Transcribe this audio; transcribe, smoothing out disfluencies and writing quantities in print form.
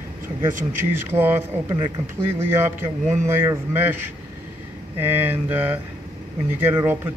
So get some cheesecloth, open it completely up, get one layer of mesh, and when you get it all put